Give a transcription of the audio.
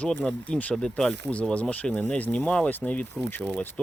Жодна інша деталь кузова з машини не знімалась, не відкручувалась.